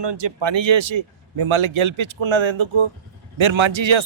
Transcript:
నుంచి పని చేసి మిమ్మల్ని గెలిపించుకున్నది ఎందుకు? మీరు మంచి చేస్తారు.